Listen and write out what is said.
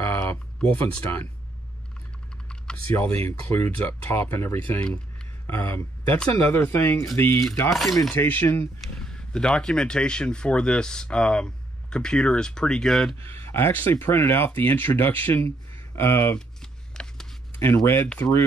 Wolfenstein. See all the includes up top and everything. That's another thing. The documentation for this computer is pretty good. I actually printed out the introduction and read through.